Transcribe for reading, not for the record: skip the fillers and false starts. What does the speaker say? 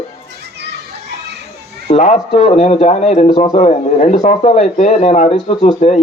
Last నేను join అయ్యి 2 సంవత్సరాలు అయింది. 2 సంవత్సరాలు అయితే నేను ఆ రిజిస్టర్ చూస్తే.